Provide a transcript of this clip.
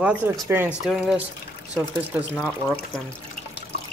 Lots of experience doing this, so if this does not work, then